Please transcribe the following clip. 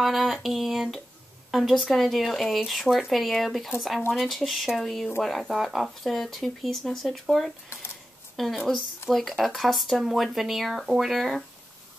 And I'm just going to do a short video because I wanted to show you what I got off the two-piece message board. And it was like a custom wood veneer order.